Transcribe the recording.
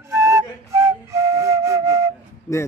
네.